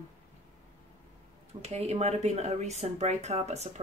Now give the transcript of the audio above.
Okay, it might have been a recent breakup, a